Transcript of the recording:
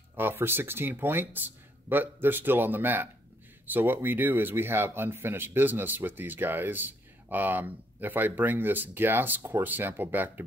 For 16 points, but they're still on the mat. So what we do is we have unfinished business with these guys. If I bring this gas core sample back to